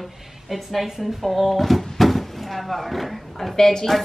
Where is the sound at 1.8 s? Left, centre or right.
Centre.